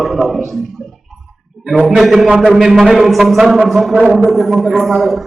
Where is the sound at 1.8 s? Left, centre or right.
Centre.